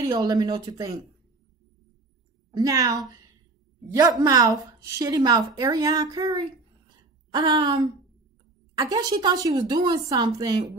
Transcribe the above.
Video, let me know what you think. Now, yuck mouth, shitty mouth, Arrione Curry. I guess she thought she was doing something.